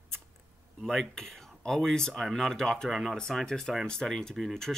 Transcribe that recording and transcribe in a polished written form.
Like always, I'm not a doctor, I'm not a scientist, I am studying to be a nutritionist.